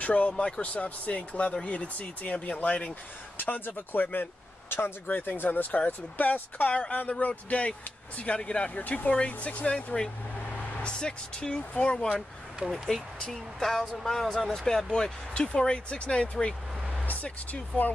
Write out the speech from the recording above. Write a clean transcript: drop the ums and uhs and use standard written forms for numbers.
Control, Microsoft Sync, leather heated seats, ambient lighting, tons of equipment, tons of great things on this car. It's the best car on the road today, so you got to get out here. 248-693-6241. Only 18,000 miles on this bad boy. 248-693-6241.